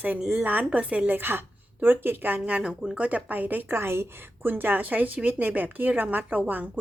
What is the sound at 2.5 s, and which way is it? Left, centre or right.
A woman's voice, centre.